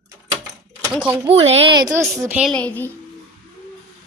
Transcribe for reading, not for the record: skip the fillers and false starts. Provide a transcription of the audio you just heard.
很恐怖嘞，这个死皮雷的。